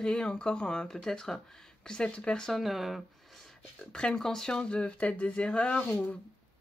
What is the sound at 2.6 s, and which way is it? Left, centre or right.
Speech, centre.